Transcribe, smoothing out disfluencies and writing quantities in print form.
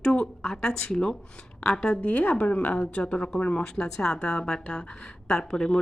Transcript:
একটু আটা ছিল, আটা দিয়ে আবার যত রকমের মশলা আছে, আদা বাটা, তারপরে।